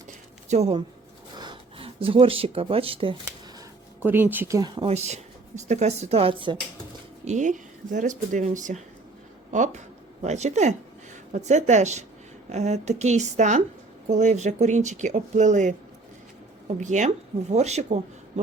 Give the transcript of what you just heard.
Цього з горщика, бачите, корінчики. Ось така ситуація. І зараз подивимося. Оп, бачите? Оце теж такий стан, коли вже корінчики обплели об'єм в горщику.